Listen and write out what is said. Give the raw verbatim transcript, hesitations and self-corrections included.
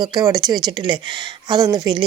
ഒക്കെ ഉടച്ച് വെച്ചിട്ടില്ലേ, അതൊന്ന് ഫില്ല്.